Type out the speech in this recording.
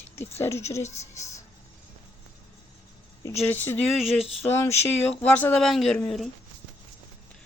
Teklifler ücretsiz. Ücretsiz diyor. Ücretsiz olan bir şey yok. Varsa da ben görmüyorum.